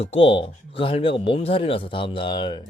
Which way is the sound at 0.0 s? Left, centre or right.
Left.